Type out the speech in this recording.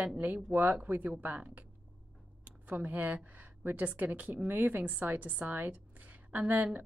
Gently work with your back. From here, we're just going to keep moving side to side. And then